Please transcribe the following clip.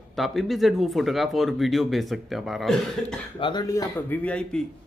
तो आप इमीडिएट वो फोटोग्राफ और वीडियो भेज सकते हैं आप आराम से। आदरणीय आप VVIP।